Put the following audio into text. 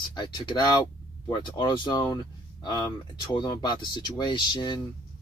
I took it out, brought it to AutoZone, told them about the situation.